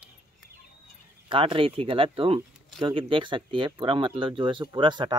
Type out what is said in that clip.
काट रही थी गलत तुम, क्योंकि देख सकती है पूरा मतलब जो है सो पूरा सटा।